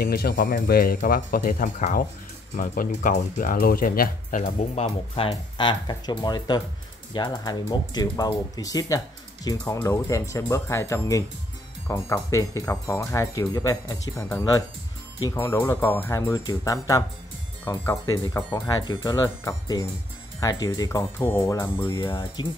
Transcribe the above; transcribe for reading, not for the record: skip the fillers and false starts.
Những cái sản phẩm em về thì các bác có thể tham khảo, mà có nhu cầu thì cứ alo cho em nhé. Đây là 4312A Castro Monitor, giá là 21 triệu bao gồm phí ship nha. Chuyển khoản đủ thì em sẽ bớt 200.000, còn cọc tiền thì cọc khoảng 2 triệu giúp em ship hàng tận nơi. Chuyển khoản đủ là còn 20 triệu 800, còn cọc tiền thì cọc khoảng 2 triệu trở lên, cọc tiền 2 triệu thì còn thu hộ là 19.